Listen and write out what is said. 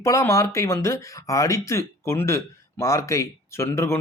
மார்க்கை வந்து அடித்து கொண்டு மார்க்கை சென்று.